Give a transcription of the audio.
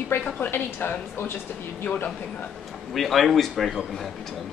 You break up on any terms, or just if you're dumping her? I always break up on happy terms.